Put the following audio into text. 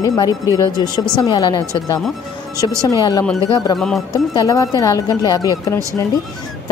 మరి ఇప్పుడు ఈరోజు శుభ సమయాలు అనేవి చూద్దాము. శుభ సమయాల్లో ముందుగా బ్రహ్మముహూర్తం తెల్లవారితే 4:51 నుండి.